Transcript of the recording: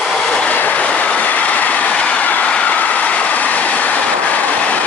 (no speech)